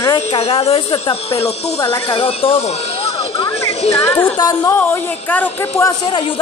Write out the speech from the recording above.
Re cagado, esta pelotuda la ha cagado todo. Puta, no, oye, Caro, ¿qué puedo hacer? Ayudar.